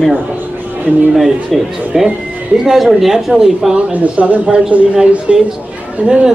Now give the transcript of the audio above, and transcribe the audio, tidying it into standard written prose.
America, in the United States, okay? These guys were naturally found in the southern parts of the United States, and then in